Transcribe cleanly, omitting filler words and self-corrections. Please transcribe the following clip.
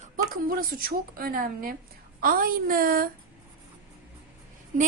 Bakın burası çok önemli. Aynı.